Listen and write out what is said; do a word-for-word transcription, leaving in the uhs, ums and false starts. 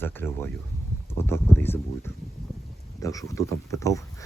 Закриваю. Отак вони і зимують. Так що, хто там питав,